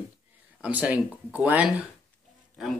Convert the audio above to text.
I'm sending Gwen. I'm